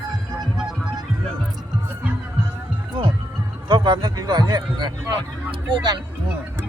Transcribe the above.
ชอบกันถ้ากินก่อนเนี่ย คู่กัน อืม